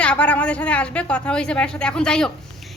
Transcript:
আবার আমাদের সাথে আসবে, কথা হয়েছে ভাইয়ের সাথে। এখন যাই হোক।